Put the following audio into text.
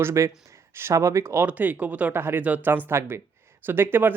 বসবে, স্বাভাবিক অর্থেই কবুতরটা হারিয়ে যাওয়ার চান্স থাকবে। সো দেখতে পাচ্ছেন।